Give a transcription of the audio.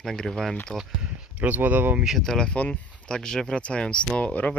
Nagrywałem, to rozładował mi się telefon. Także wracając, no rower.